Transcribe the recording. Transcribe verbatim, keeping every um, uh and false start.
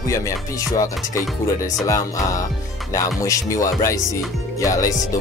Huyu ameapishwa katika Ikulu ya Dar es Salaam na Mheshimiwa Rais ya Rais.